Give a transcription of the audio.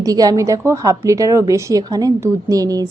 এদিকে আমি দেখো হাফ লিটারেরও বেশি এখানে দুধ নিয়ে নিয়েছি।